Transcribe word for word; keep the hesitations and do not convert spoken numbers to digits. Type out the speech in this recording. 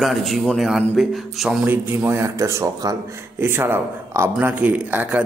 আপনার জীবনে আনবে সমৃদ্ধিময় একটা সকাল। এছাড়াও আপনাকে একা।